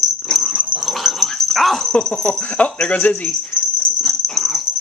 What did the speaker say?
Oh, oh, there goes Izzy.